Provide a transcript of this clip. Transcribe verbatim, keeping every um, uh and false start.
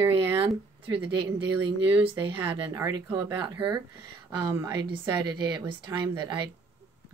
Marianne through the Dayton Daily News. They had an article about her. Um, I decided it was time that I